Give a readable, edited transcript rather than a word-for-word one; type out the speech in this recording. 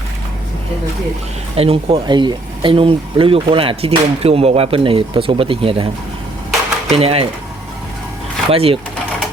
ไอ้หนุ่มรีวิวโคราชที่ผมบอกว่าเพิ่นในประสบอุบัติเหตุนะครับ เป็นไงไอ้ ว่าสิ